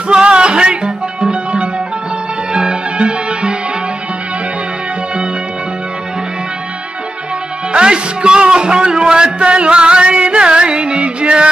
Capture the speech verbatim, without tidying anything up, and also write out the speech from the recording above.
صاحي. أشكو حلوة العينين.